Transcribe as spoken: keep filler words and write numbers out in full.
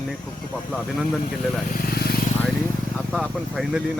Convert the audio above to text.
खूप खूप आपलं अभिनंदन केलेलं आहे आणि आता आपण फायनली.